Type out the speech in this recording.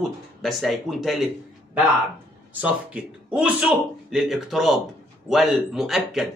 بس هيكون ثالث بعد صفقة اوسو للاقتراب والمؤكد.